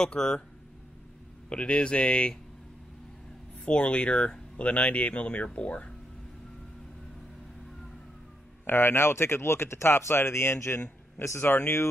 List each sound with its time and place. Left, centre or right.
0.0 s speech: centre
1.5 s speech: left
3.6 s speech: left
8.6 s speech: left
11.1 s speech: left